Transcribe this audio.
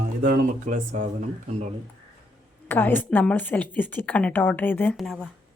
ഇതാണ് മക്കളെ സാധനം, കണ്ടോളി. ഗായ്സ്, നമ്മൾ സെൽഫി സ്റ്റിക്കാണ് കേട്ടോ ഓർഡർ ചെയ്ത്.